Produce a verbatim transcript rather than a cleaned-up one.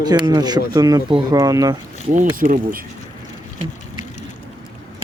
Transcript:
Таке начебто непогано. Полностью рабочий.